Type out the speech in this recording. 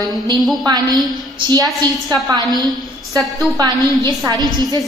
नींबू पानी, chia seeds का पानी, सत्तू पानी, ये सारी चीज़ें।